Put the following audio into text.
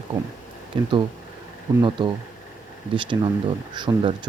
কম, কিন্তু উন্নত, দৃষ্টিনন্দন, সৌন্দর্য।